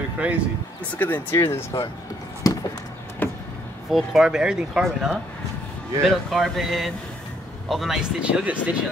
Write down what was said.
Crazy. Let's look at the interior of this car. Full carbon, everything carbon, huh? Yeah. Middle carbon, all the nice stitching. Look at the stitching.